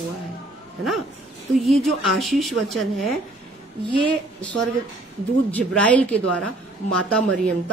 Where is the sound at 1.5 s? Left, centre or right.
Centre.